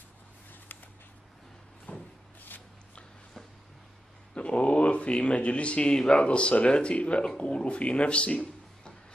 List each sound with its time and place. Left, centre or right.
1.9 s cupboard open or close: left
4.4 s speech: left